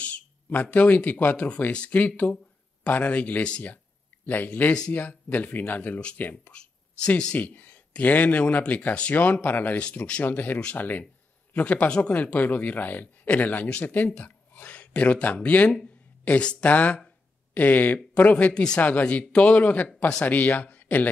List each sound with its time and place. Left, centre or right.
0.0 s speech: left
6.5 s a sound: centre
7.3 s speech: left
18.8 s speech: left